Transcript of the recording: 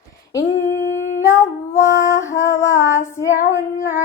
ഇന്നല്ലാഹ വാസിഉൻ.